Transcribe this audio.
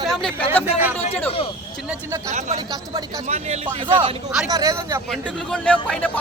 Family, పెద్ద family వచ్చాడు. చిన్న చిన్న కష్టపడి కష్టపడి కష్టపడి ఎంటుకలు కూడా లేవు పైన.